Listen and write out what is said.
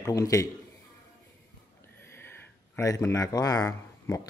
Luôn anh chị. Ở đây thì mình có một.